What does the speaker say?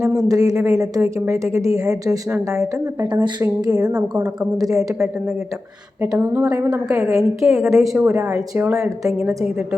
മുന്തിരിയിൽ വെയിലത്ത് വയ്ക്കുമ്പോഴത്തേക്ക് ഡീഹൈഡ്രേഷൻ ഉണ്ടായിട്ട് പെട്ടെന്ന് ഷ്രിങ്ക് ചെയ്ത് നമുക്ക് ഉണക്കമുന്തിരിയായിട്ട് പെട്ടെന്ന് കിട്ടും. പെട്ടെന്നെന്ന് പറയുമ്പോൾ എനിക്ക് ഏകദേശം ഒരാഴ്ചയോളം എടുത്ത് ഇങ്ങനെ ചെയ്തിട്ട്.